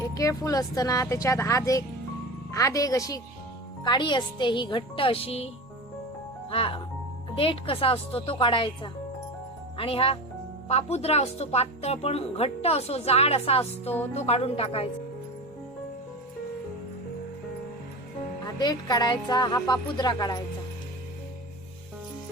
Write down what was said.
हे केळफूल असतं ना, त्याच्यात आत एक अशी काडी असते, ही घट्ट अशी. हा देठ कसा असतो तो काढायचा. आणि हा पापुद्रा असतो, पातळ पण घट्ट असो, जाड असा असतो, तो काढून टाकायचा. हा देठ काढायचा, हा पापुद्रा काढायचा.